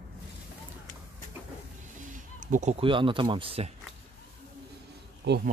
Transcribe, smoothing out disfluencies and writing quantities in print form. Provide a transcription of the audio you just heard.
Bu kokuyu anlatamam size. Oh.